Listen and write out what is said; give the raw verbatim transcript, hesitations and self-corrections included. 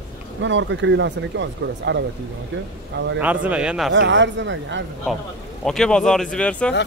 Mana orqa krilasiniki hozir ko'rasiz, arava teggan aka. Avariya. Arzimagan narsa. Ha, arzimagan, arzimagan. Xo'p. Aka, bozoringizni bersin.